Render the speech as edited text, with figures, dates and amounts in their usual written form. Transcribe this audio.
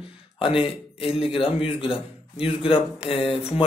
Hani 50 gram, 100 gram. 100 gram.